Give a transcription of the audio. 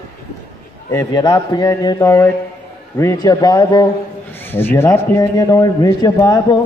If you're happy and you know it, read your Bible. If you're happy and you know it, read your Bible.